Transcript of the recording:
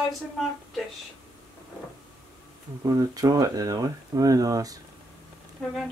In my dish. I'm going to try it then, are we? Very nice. You're going